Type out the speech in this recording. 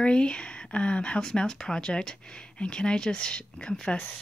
House Mouse project, and can I just confess